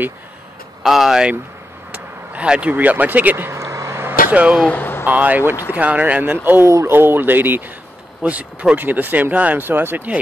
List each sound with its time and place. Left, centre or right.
0.8 s speech: centre
1.9 s vehicle: centre
2.7 s speech: right
3.5 s vehicle: right
4.3 s speech: right
4.7 s a sound: left
5.0 s speech: right